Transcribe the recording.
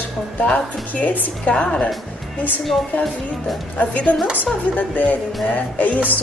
De contato que esse cara me ensinou que é a vida. A vida não só a vida dele, né? É isso.